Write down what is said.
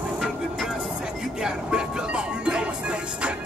Nigga nutsack, you gotta back up. You know I stay strapped.